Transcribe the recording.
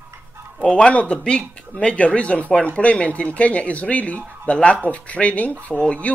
Or one of the big major reasons for unemployment in Kenya is really the lack of training for